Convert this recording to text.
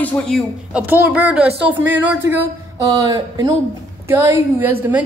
With you, a polar bear that I stole from Antarctica, an old guy who has dementia.